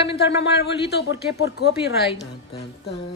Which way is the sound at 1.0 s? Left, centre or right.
Left.